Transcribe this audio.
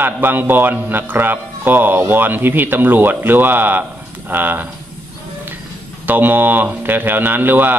าดบางบอนนะครับ ก็วอนพี่ๆตำรวจหรือว่า ตม.แถวๆนั้นหรือว่า